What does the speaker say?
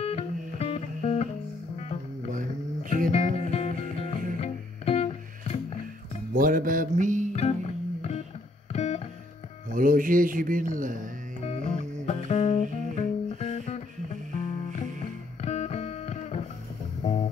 What about me? All those years you've been lying.